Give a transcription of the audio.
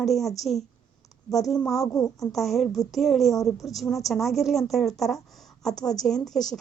ಮಾಡಿ ಅಜ್ಜಿ ಬದಲು ಮಾಗು ಅಂತ ಹೇಳಿ ಬುದ್ಧಿ ಹೇಳಿ ಅವರಿಬ್ಬರ ಜೀವನ ಚೆನ್ನಾಗಿರಲಿ ಅಂತ ಹೇಳ್ತಾರೆ, ಅಥವಾ ಜಯಂತ್ಗೆ.